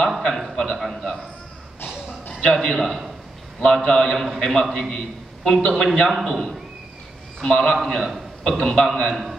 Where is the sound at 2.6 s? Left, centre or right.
Centre.